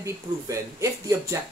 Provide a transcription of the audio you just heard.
Be proven if the objective